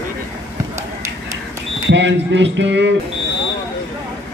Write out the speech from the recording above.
Points goes to.